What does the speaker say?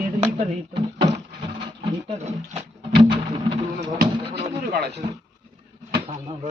হিটটা দে, হিটটা দে, হিটটা দে।